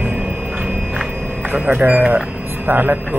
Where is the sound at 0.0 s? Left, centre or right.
Centre.